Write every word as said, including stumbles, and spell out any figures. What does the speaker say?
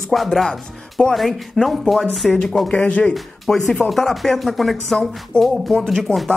Quadrados. Porém, não pode ser de qualquer jeito, pois se faltar aperto na conexão ou o ponto de contato